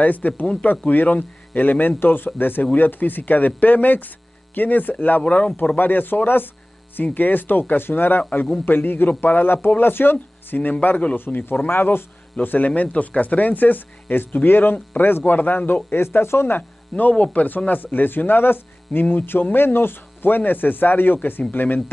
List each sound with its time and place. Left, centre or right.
0.0 s speech: left
5.8 s a man's voice: left
11.1 s a man's voice: left
12.4 s speech: left
17.1 s speech: left